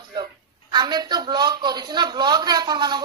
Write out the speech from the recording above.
ଆମେ ତ ବ୍ଲଗ କରିଛୁ ନା, ବ୍ଲଗରେ ଆପଣ ମାନଙ୍କ।